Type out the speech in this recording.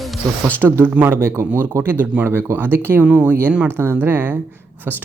So first ದುಡ್ಡು ಮಾಡಬೇಕು, 3 ಕೋಟಿ ದುಡ್ಡು ಮಾಡಬೇಕು. ಅದಕ್ಕೆ ಇವನು ಏನು ಮಾಡ್ತಾನೆ ಅಂದರೆ ಫಸ್ಟ್.